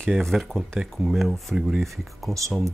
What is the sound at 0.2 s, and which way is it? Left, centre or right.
Speech, centre.